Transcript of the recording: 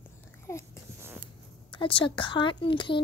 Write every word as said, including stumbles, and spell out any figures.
Heck, that's a cotton candy.